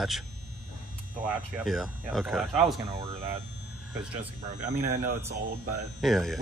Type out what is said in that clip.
The latch, yep. Yeah, okay. The latch. I was going to order that because Jesse broke it. I mean, I know it's old, but yeah.